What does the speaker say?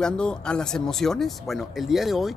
Jugando a las emociones? Bueno, el día de hoy